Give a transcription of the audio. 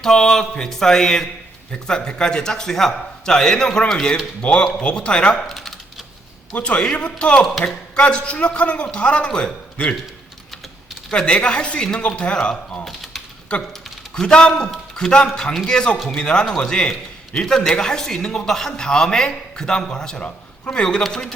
부터 100 사이에 100까지의 짝수야. 자, 얘는 그러면 얘 뭐부터 해라? 그렇죠. 1부터 100까지 출력하는 것부터 하라는 거예요. 늘. 그러니까 내가 할 수 있는 것부터 해라. 그러니까 그 다음 단계에서 고민을 하는 거지. 일단 내가 할 수 있는 것부터 한 다음에 그 다음 걸 하셔라. 그러면 여기다 프린트.